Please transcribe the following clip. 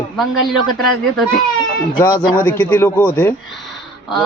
बंगाली लोक त्रास देत होते. जहाजामध्ये किती लोक होते?